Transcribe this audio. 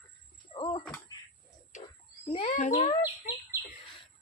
ও নে।